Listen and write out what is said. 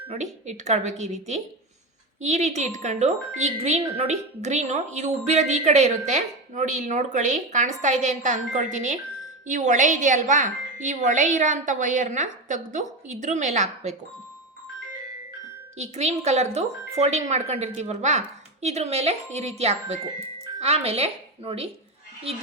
ನೋಡಿ, ಇಟ್ಕೊಳ್ಬೇಕು ಈ ರೀತಿ. ಈ ರೀತಿ ಇಟ್ಕೊಂಡು ಈ ಗ್ರೀನ್ ನೋಡಿ, ಗ್ರೀನು ಇದು ಉಬ್ಬಿರೋದು ಈ ಕಡೆ ಇರುತ್ತೆ. ನೋಡಿ, ಇಲ್ಲಿ ನೋಡ್ಕೊಳ್ಳಿ, ಕಾಣಿಸ್ತಾ ಇದೆ ಅಂತ ಅಂದ್ಕೊಳ್ತೀನಿ. ಈ ಒಳೆ ಇದೆ ಅಲ್ವಾ, ಈ ಒಳೆ ಇರೋ ಅಂಥ ವೈಯರ್ನ ತೆಗೆದು ಇದ್ರ ಮೇಲೆ ಹಾಕಬೇಕು. ಈ ಕ್ರೀಮ್ ಕಲರ್ದು ಫೋಲ್ಡಿಂಗ್ ಮಾಡ್ಕೊಂಡಿರ್ತೀವಲ್ವಾ, ಇದ್ರ ಮೇಲೆ ಈ ರೀತಿ ಹಾಕಬೇಕು. ಆಮೇಲೆ ನೋಡಿ, ಇದು.